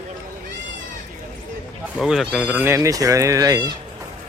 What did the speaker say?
बघू शकता मित्रांनो, यांनी शेळ्या नेलेल्या आहे.